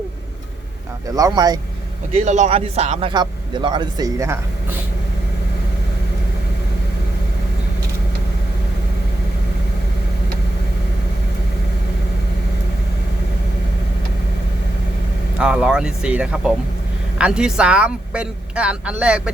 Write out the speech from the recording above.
เดี๋ยวลองใหม่ เมื่อกี้เราลองอันที่ 3 นะครับ เดี๋ยวลองอันที่ 4 นะฮะ ลองอันที่ 4 นะครับผม อันที่ 3 เป็นอันแรกเป็น